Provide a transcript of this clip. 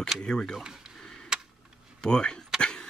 Okay, here we go. Boy.